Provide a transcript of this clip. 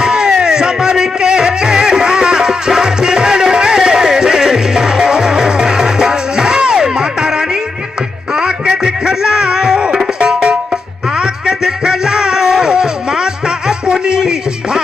Summer के बैठा आज रण में। माता रानी आके दिखलाओ, आके दिखलाओ माता अपनी।